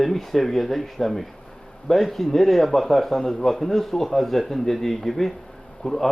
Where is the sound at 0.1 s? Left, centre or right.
Centre.